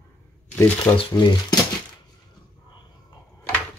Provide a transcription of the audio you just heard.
Big plus for me.